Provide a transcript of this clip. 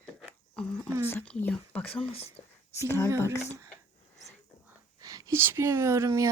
Ama alsak mı ya? Baksana. Starbucks. Bilmiyorum. Hiç bilmiyorum ya.